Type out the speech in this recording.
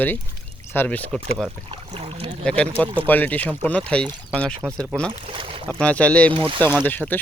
Service করতে পারবেন। দেখেন কত কোয়ালিটি সম্পন্ন থাই পাঙ্গাস মাছের পোনা। আপনারা চাইলে এই মুহূর্তে আমাদের সাথে।